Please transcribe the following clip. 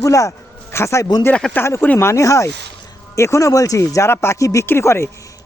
খাঁচায় বন্দি রাখার তাহলে কোনো মানে হয়? এখনও বলছি, যারা পাখি বিক্রি করে।